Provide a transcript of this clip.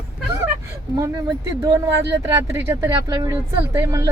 Mummy म्हणते 2 वाजलेत रात्रीच्या तरी आपला व्हिडिओ चालतंय. म्हणलं.